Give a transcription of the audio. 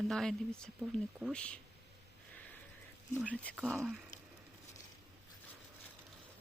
Виглядає, дивіться, повний кущ. Дуже цікаво.